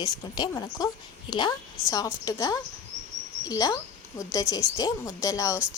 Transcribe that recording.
చేసుకుంటే మనకు ఇలా సాఫ్ట్గా ఇలా ముద్ద చేస్తే ముద్దలా వస్తుంది.